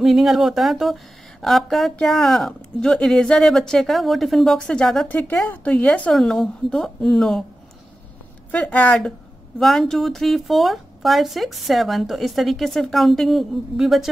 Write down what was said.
Meaning अलग होता है। तो आपका क्या जो इरेजर है बच्चे का वो टिफिन बॉक्स से ज़्यादा थिक है, तो येस और नो, तो नो। फिर ऐड 1 2 3 4 5 6 7, तो इस तरीके से काउंटिंग भी बच्चे।